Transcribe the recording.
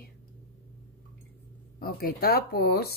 Okay, tapos,